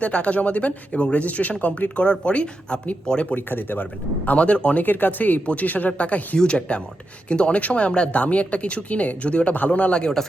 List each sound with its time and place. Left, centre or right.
0.0 s speech: left
3.3 s speech: left
4.4 s speech: left
4.8 s speech: left; by 10.2 s centre